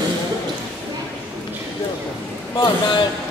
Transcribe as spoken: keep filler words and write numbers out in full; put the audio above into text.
Come on, man.